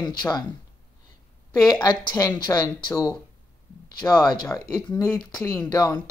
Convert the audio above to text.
Pay attention to Georgia. It need clean down.